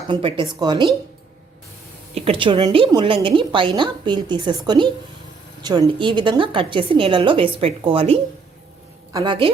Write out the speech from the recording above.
పక్కన పెట్టేసుకోవాలి. ఇక్కడ చూడండి, ముల్లంగిని పైన పీల్ తీసేసుకొని చూడండి ఈ విధంగా కట్ చేసి నీళ్ళల్లో వేసి పెట్టుకోవాలి. అలాగే.